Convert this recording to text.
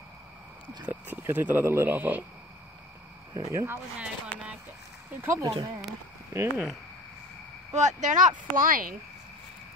You can take that other lid off of it. There you go. That was anticlimactic. There's a couple on there. Yeah. But they're not flying.